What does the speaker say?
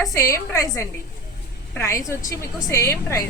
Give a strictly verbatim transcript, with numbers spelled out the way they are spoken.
Same price అండి. Price వచ్చి మీకు సేమ్ ప్రైస్.